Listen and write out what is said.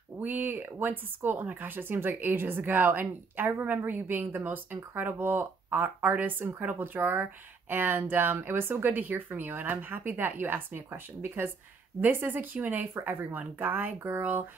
We went to school, oh my gosh, it seems like ages ago. And I remember you being the most incredible artist, incredible drawer. And it was so good to hear from you. And I'm happy that you asked me a question because this is a Q&A for everyone, guy, girl.